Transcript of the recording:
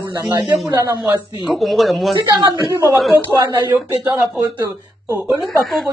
Na ngai debula na mwasi. Koko moko ya mwasi. Tikanga milimo bakoko wana, yo mpe to na poto. Olingi bakoko.